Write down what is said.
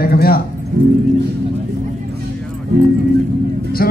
ခင်ဗျ။